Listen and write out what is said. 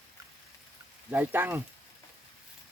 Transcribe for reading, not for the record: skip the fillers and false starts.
ใหญ่จัง